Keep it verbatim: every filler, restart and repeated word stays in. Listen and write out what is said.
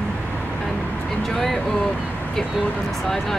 And enjoy it or get bored on the sideline.